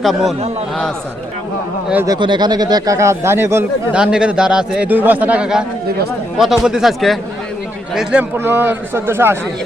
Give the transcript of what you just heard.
মন। আচ্ছা, এই দেখুন এখানে কিন্তু এক কাকা ধান গোল ধান নিয়ে কিন্তু দাঁড়া আছে। এই দুই বস্তা না কাকা? দুই বস্তা। কত বলতেছে আজকে? বেচলাম 1500-1480।